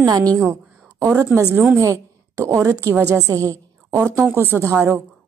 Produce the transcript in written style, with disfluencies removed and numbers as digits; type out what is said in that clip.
नानी हो। औरत मजलूम है तो औरत की वजह से है। औरतों को सुधारो।